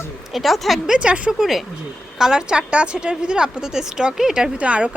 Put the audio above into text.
এটাও থাকবে 400 করে। কালার চারটা আছে এটার ভিতরে আপাতত স্টকে, এটার ভিতরে আরও।